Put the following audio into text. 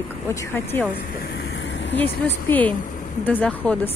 Очень хотелось бы, если успеем до захода.